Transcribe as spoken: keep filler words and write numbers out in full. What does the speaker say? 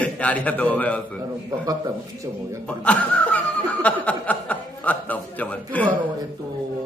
ありがとうございます。あのババッターもピッチャーもやってる。バッターもピッチャーも。今日はあのえっと。